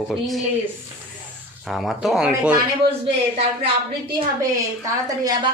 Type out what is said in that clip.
English. আমার তো অঙ্ক। গানে বসবে, তারপরে আবৃত্তি হবে, তাড়াতাড়ি।